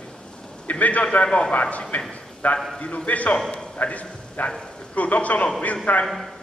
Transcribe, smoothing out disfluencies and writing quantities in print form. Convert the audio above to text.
A major driver of our achievement that the innovation, that is, that the production of real-time